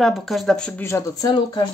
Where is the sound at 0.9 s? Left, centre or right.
Left.